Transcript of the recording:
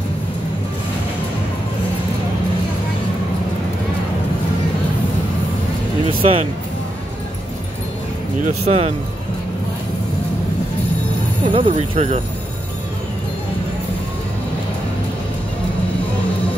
Need a sun. Need a sun. Oh, another retrigger.